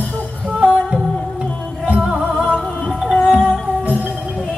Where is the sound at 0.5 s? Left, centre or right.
Right.